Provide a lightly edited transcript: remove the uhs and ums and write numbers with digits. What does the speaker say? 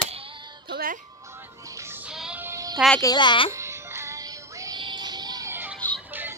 睇下幾靚。